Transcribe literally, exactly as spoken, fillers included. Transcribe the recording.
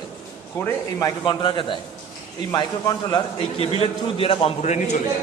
করে এই মাইক্রো কন্ট্রোলারকে দেয়। এই মাইক্রো কন্ট্রোলার এই কেবিলের থ্রু দিয়ে এটা কম্পিউটারে নিয়ে চলে যায়।